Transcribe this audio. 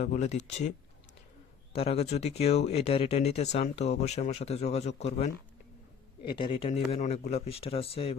বলে দিচ্ছি। তার আগে যদি কেউ এই ডায়েরিটা নিতে চান তো অবশ্যই আমার সাথে যোগাযোগ করবেন। এই ডায়েরিটা নেবেন, অনেকগুলো পৃষ্ঠার আছে।